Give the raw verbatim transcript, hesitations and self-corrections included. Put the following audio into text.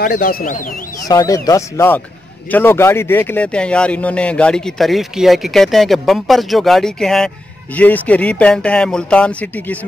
साढ़े दस लाख। साढ़े दस लाख। चलो गाड़ी देख लेते हैं यार। इन्होंने गाड़ी की तारीफ़ की है कि कहते हैं कि बम्पर्स जो गाड़ी के हैं ये इसके रीपेंट हैं, मुल्तान सिटी की।